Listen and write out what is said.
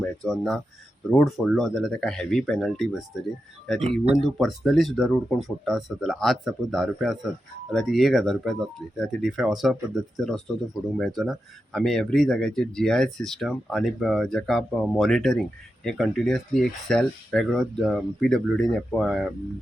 मेळचो ना. रोड फोडलो जाल्यार ताका हेवी पेनल्टी बसतली. त्या खातीर even though personally सुद्दां रोड कोण फोडटा आसत जाल्यार आज सपोज 10 रुपया आसत जाल्यार ती 1000 रुपया जातली. त्या खातीर डिफेक्ट असो पद्दतीचो रस्तो तो फोडूंक मेळचो ना. आमी एवरी जाग्याचेर GIS system आनी जाका मॉनिटरींग हे कंटिन्युअसली एक सेल वेगळो PWDन.